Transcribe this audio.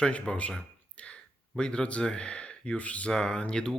Szczęść Boże. Moi drodzy, już za niedługo.